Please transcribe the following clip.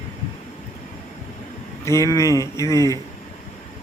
ఇది.